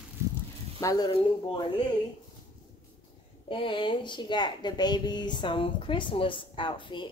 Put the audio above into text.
My little newborn Lily. And she got the baby some Christmas outfit.